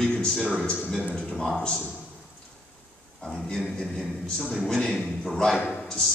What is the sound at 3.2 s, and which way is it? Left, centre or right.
A man's voice, centre.